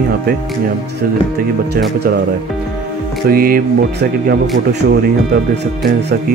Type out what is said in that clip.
यहाँ पे जैसे देख सकते हैं कि बच्चा यहाँ पे चला रहा है। तो ये मोटरसाइकिल की यहाँ पर फोटो शो हो रही है, यहाँ पे आप देख सकते हैं जैसा कि।